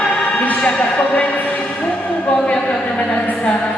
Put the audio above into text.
Mistrz świata w konkurencji dwupułkowej okrutny medalista.